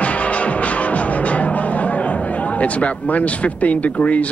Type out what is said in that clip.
It's about minus 15 degrees.